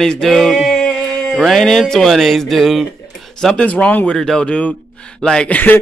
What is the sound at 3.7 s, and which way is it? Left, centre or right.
Speech, centre.